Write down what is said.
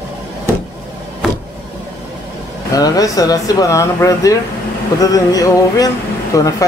Alright guys, so that's the banana bread there. Put it in the oven, 25